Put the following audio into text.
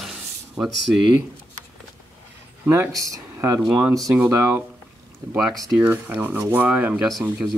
Let's see. Next, had one singled out, the black steer. I don't know why. I'm guessing because he